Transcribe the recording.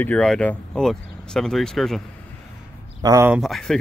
Figure I'd, oh look, 7-3 Excursion. I figured.